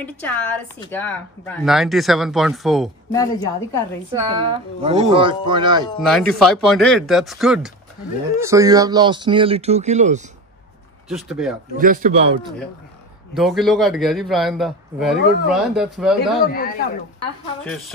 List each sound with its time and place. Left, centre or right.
0.0 s a man's voice: centre
3.1 s speech: centre
4.2 s speech: centre
6.0 s a man's voice: centre; by 10.2 s right
11.1 s a man's voice: centre
11.7 s a man's voice: right
13.3 s a man's voice: centre
16.4 s speech: left